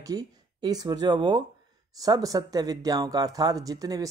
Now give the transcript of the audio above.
कि ईश्वर जो है वो सब सत्य विद्याओं का, अर्थात जितने भी।